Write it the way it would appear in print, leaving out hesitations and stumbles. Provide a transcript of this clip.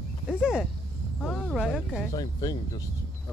Is it? Well, Oh, right, okay. It's the same thing, just.